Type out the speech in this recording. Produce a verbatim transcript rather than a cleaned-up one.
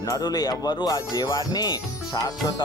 నరులు ఎవ్వరూ ఆ జీవాన్ని శాశ్వత.